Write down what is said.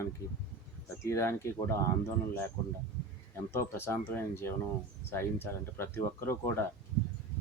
ప్రతిదానికి కూడా ఆందోళన లేకుండా ఎంతో ప్రశాంతమైన జీవనం సాగించాలంటే ప్రతి ఒక్కరూ కూడా.